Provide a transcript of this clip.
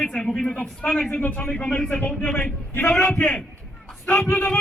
Mówimy to w Stanach Zjednoczonych, w Ameryce Południowej i w Europie. Stop ludobójstwu!